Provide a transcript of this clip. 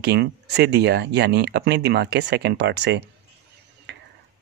से दिया, यानी अपने दिमाग के सेकंड पार्ट से।